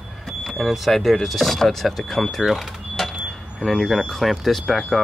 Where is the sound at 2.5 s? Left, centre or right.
Centre.